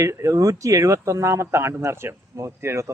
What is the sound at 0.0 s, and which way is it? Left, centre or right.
Speech, right.